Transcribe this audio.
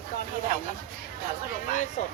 ก้อนเท่าไหร่นี่ แถวสนุก นี่สด